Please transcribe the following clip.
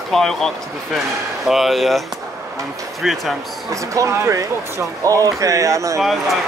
Plyo up to the thing. Alright, yeah. And 3 attempts. It's a concrete. Box jump. Oh, okay, I know. Plyo.